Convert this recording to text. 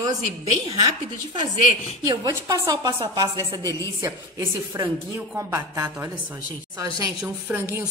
E bem rápido de fazer. E eu vou te passar o passo a passo dessa delícia, esse franguinho com batata. Olha só, gente. Só, gente, um franguinho.